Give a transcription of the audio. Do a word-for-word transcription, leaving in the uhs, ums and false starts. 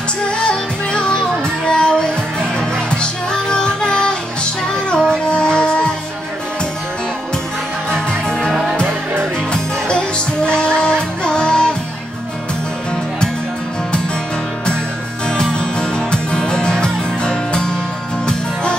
Turn me on, I will shine all night, shine all night. Wish the light.